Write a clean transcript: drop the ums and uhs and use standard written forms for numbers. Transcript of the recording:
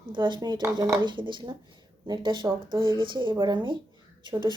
10 মিনিটের জন্য রেখে দিয়েছিলাম, অনেকটা শক্ত হয়ে গেছে। এবার আমি ছোটো।